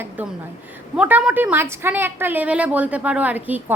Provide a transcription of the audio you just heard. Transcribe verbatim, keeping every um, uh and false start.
একদম নয়, মোটামুটি মাঝখানে একটা লেভেলে বলতে পারো আর কি।